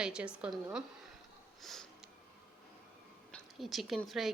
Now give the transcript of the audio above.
చేసుకుందాం. ఈ chicken fry.